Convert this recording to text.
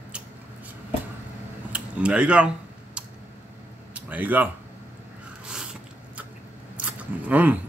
There you go. There you go.